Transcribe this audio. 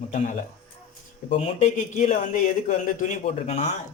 முட்டை மேலே. இப்போ முட்டைக்கு கீழே வந்து எதுக்கு வந்து துணி போட்டிருக்கேன்னா,